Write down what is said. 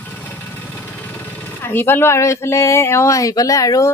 আহি পালো আৰু এইফালে এওঁ আহি পালে আৰু।